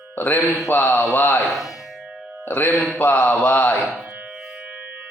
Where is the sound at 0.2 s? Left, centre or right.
Left.